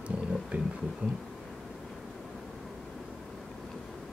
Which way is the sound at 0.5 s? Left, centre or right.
Right.